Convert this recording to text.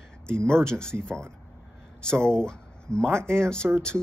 Emergency fund. So my answer to